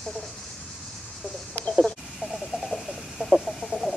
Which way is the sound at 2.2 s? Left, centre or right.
Centre.